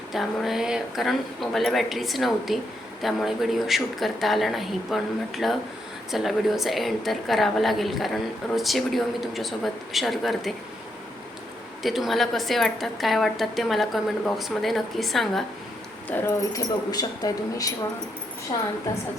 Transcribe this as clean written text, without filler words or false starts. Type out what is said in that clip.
त्यामुळे, कारण मोबाईलला बॅटरीच नव्हती, त्यामुळे व्हिडिओ शूट करता आला नाही. पण म्हटलं चला, व्हिडिओचा एंड तर करावा लागेल, कारण रोजचे व्हिडिओ मी तुमच्यासोबत शेअर करते. ते तुम्हाला कसे वाटतात, काय वाटतात, ते मला कमेंट बॉक्समध्ये नक्की सांगा. तर इथे बघू शकताय तुम्ही, शिवम शांत असा.